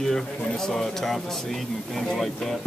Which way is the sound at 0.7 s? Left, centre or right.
Centre.